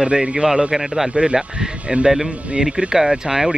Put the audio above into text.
വെറുതെ എനിക്ക് വാൾ വെക്കാനായിട്ട് താല്പര്യമില്ല. എന്തായാലും എനിക്കൊരു ചായ കുടിക്കണം.